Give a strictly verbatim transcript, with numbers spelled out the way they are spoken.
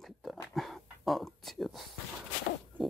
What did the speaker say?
그 다음에, 어,